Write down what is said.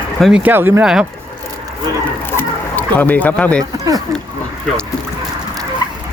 ไม่มีแก้วกินไม่ได้ครับ พักเบรกครับพักเบรก เกี่ยว